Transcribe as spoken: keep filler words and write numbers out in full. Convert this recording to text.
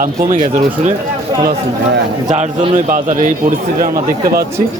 দাম কমে গেছে রসুনের, ভালো আছেন? যার জন্য এই বাজারে এই পরিস্থিতিটা আমরা দেখতে পাচ্ছি।